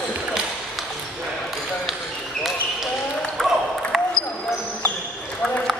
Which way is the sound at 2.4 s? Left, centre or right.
Centre.